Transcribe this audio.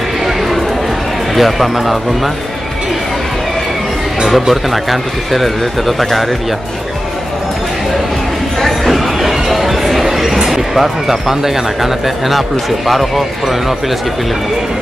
Για πάμε να δούμε. Εδώ μπορείτε να κάνετε ό,τι θέλετε, δείτε εδώ τα καρύδια. Υπάρχουν τα πάντα για να κάνετε ένα πλουσιοπάροχο πρωινό, φίλες και φίλοι μου.